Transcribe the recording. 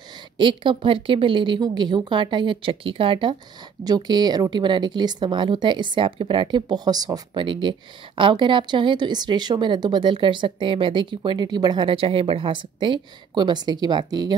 1 cup भर के मैं ले रही हूँ गेहूँ का आटा या चक्की का आटा, जो कि रोटी बनाने के लिए इस्तेमाल होता है। इससे आपके पराठे बहुत सॉफ्ट बनेंगे। अगर आप चाहें तो इस रेशो में रद्दोबदल कर सकते हैं, मैदे की क्वांटिटी बढ़ाना चाहें बढ़ा सकते हैं, कोई मसले की बात नहीं है।